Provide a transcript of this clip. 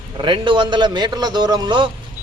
200 మీటర్ల దూరంలో.